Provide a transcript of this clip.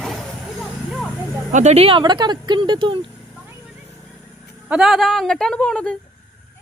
അതടി അവിടെ കിടക്കുന്നുണ്ട് തോന്നുന്നു. അതാ അതാ അങ്ങട്ടാണ് പോണത്.